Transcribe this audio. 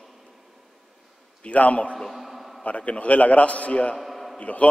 Pidámoslo para que nos dé la gracia y los dones.